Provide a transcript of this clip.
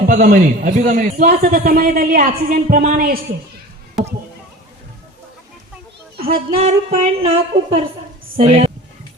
ಅಪಧಮನಿ, ಅಭಿಧಮನಿ. ಶ್ವಾಸದ ಸಮಯದಲ್ಲಿ ಆಕ್ಸಿಜನ್ ಪ್ರಮಾಣ ಎಷ್ಟು? 16.4%. ಸರಿಯಾದ.